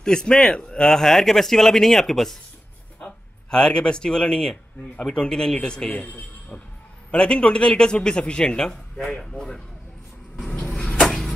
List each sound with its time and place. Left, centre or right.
0.0 s a man's voice: centre
3.4 s a man's voice: centre
7.1 s a man's voice: centre
10.8 s a sound: centre